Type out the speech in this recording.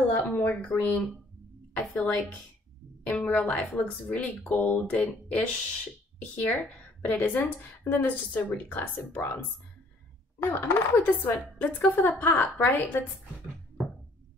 A lot more green. I feel like in real life it looks really golden-ish here, but it isn't. And then there's just a really classic bronze. No, I'm gonna go with this one. Let's go for the pop, right? Let's.